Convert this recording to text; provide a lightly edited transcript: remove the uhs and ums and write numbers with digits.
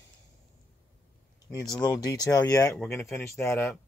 Needs a little detail yet. We're going to finish that up.